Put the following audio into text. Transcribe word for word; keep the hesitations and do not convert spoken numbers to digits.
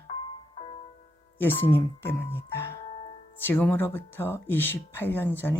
예수님 때문이다. 지금으로부터 이십팔 년 전에.